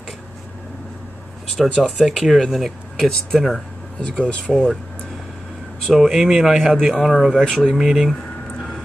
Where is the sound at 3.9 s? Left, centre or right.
Centre.